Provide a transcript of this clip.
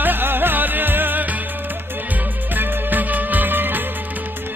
(no speech)